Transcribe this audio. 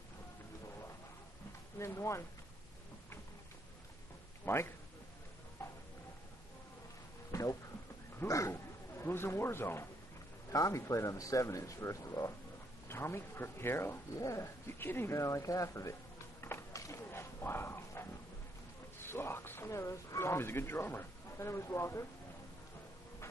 And then one. Mike? Nope. Who? Who's in Warzone? Tommy played on the 7-inch, first of all. Tommy Carroll? Yeah. You kidding me? Yeah, like half of it. Wow. Sucks. And there was Tommy's a good drummer. Then it was Walter.